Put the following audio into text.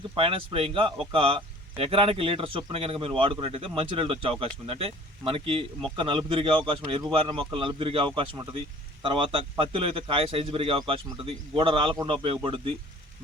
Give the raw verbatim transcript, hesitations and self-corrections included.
పైన స్ప్రేయింగ్గా ఒక ఎకరానికి లీటర్ చొప్పున కనుక మీరు వాడుకున్నట్టయితే మంచి రిజల్ట్ వచ్చే అవకాశం ఉంది. అంటే మనకి మొక్క నలుపు తిరిగే అవకాశం, ఎరుపు బారిన మొక్కలు నలుపు తిరిగే అవకాశం ఉంటుంది. తర్వాత పత్తిలో అయితే కాయ సైజు పెరిగే అవకాశం ఉంటుంది, గూడ రాలకుండా ఉపయోగపడుద్ది.